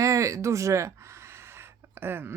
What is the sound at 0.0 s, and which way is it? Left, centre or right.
Speech, right.